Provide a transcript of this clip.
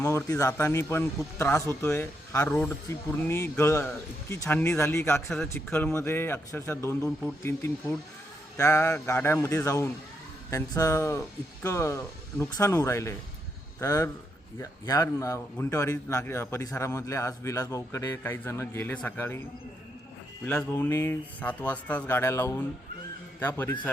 कामावरती जाताना पण खूप त्रास होतो आहे. हा रोडची पूर्ण इतकी छाननी झाली की अक्षरशः चिखलमध्ये अक्षरशः 2-2 फूट, 3-3 फूट त्या गाड्यांमध्ये जाऊन त्यांचं इतकं नुकसान होऊ राहिलं आहे. तर ह्या गुंठेवारी नागरी परिसरामधले आज विलासभाऊकडे काही जणं गेले सकाळी. विलासभाऊंनी 7 वाजताच गाड्या लावून त्या परिसरात.